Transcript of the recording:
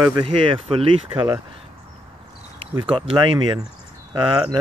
Over here for leaf colour, we've got Lamian. Now